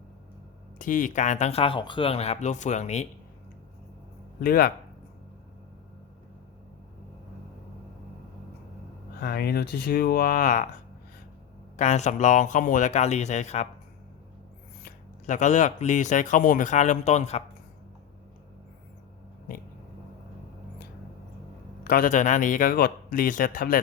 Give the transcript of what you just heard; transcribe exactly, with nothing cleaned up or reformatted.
ที่การตั้งค่าของเครื่องนะครับ รูปเฟืองนี้ เลือก หาเมนูที่ชื่อว่า การสำรองข้อมูลและการรีเซ็ตครับ แล้วก็เลือกรีเซ็ตข้อมูลเป็นค่าเริ่มต้นครับ นี่ ก็จะเจอหน้านี้ก็กดรีเซ็ตแท็บเล็ต